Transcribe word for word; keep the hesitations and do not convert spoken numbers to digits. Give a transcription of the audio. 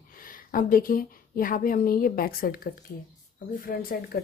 अब देखिए यहाँ पे हमने ये back side cut की है, अभी front side cut.